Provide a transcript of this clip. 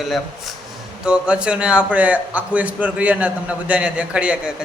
એટલે તો કચ્છને આપણે આખું એક્સપ્લોર કરીએ અને તમને બધાને દેખાડીએ કે.